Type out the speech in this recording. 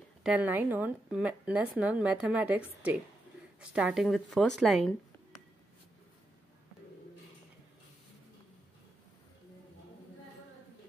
10 line on National Mathematics Day. Starting with first line.